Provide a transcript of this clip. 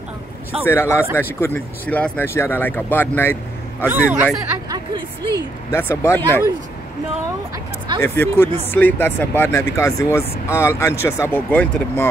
She said that last night she couldn't. Last night she had like a bad night. As in, like, I said I couldn't sleep. That's a bad night. No, I couldn't. If you couldn't sleep, that's a bad night because it was all anxious about going to the mall.